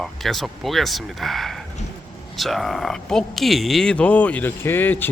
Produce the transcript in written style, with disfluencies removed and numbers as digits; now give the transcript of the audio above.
계속 보겠습니다. 자, 뽑기도 이렇게.